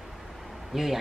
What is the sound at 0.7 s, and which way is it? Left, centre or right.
Speech, centre.